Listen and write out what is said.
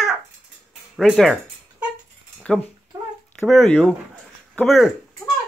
Right there. Come. Come here, you. Come here.